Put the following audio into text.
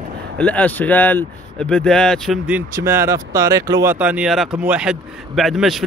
الأشغال بدات في مدينة تماره في الطريق الوطنية رقم 1 بعد ما شفنا.